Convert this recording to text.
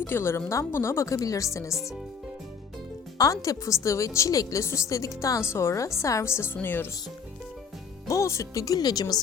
Videolarımdan buna bakabilirsiniz. Antep fıstığı ve çilekle süsledikten sonra servise sunuyoruz. Bol sütlü güllacımız.